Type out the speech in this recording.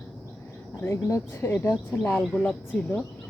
আর এগুলো হচ্ছে, এটা হচ্ছে লাল গোলাপ ছিল।